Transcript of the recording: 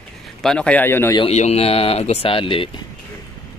Paano kaya yun, no, yung iyong gusali?